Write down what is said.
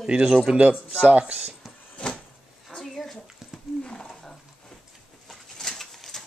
He just opened up socks. So your turn.